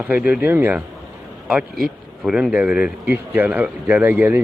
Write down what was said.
Ediyor diyorum ya. Aç it fırın devirir. İş cana gelince.